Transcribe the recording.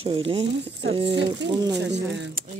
Şöyle bunların.